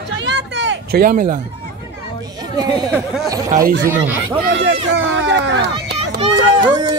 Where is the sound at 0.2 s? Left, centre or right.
Right.